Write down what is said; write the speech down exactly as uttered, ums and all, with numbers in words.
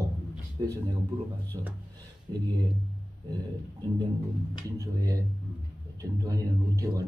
그래서 내가 물어봤어. 여기에 에, 정병군 빈소에 전두환이나 노태우.